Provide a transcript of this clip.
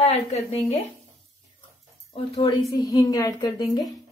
Add कर देंगे और थोड़ी सी हींग ऐड कर देंगे।